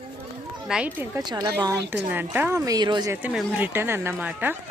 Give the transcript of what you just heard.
Night ఇంకా చాలా బాగుంటుందంట. ఈ రోజైతే మేము రిటర్న్ అన్నమాట.